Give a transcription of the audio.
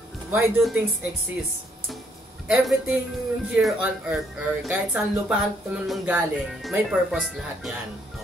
Why do things exist? Everything here on earth or kahit saan lupa man manggaling, may purpose lahat yan.